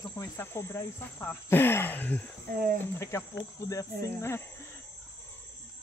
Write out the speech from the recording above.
Vou começar a cobrar isso à parte. É. Daqui a pouco tudo é assim, né?